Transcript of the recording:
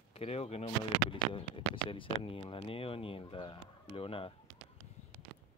Creo que no me voy a especializar ni en la Neo ni en la Leonardo.